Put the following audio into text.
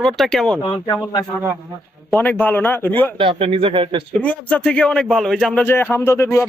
শরবতটা কেমন? কেমন লাগছে? অনেক ভালো না? আপনি নিজে খাই টেস্ট। রুহআফজা থেকে অনেক ভালো। ওই যে আমরা যে হামদর্দের রুহ।